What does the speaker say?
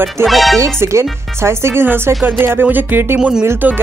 करते हैं भाई। एक सेकेंड, शायद से सब्सक्राइब कर दिया। यहाँ पे मुझे क्रिएटिव मोड मिल तो गया।